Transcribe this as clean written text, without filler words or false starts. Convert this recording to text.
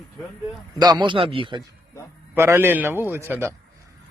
Да, можна об'їхати. Да? Паралельна вулиця, да.